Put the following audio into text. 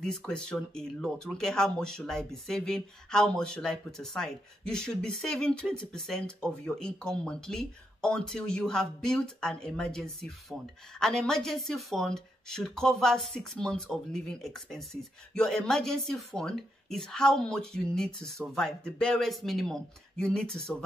This question a lot. Ronke, how much should I be saving? How much should I put aside? You should be saving 20% of your income monthly until you have built an emergency fund. An emergency fund should cover 6 months of living expenses. Your emergency fund is how much you need to survive, the barest minimum you need to survive.